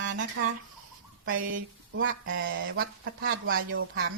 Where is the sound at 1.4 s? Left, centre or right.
Right.